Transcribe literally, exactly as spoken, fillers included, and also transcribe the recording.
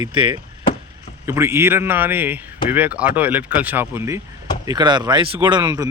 అయితే ఇప్పుడు ఈరన్న అని వివేక్ auto electrical shop ఉంది. ఇక్కడ రైస్ కూడా ఉంటుంది.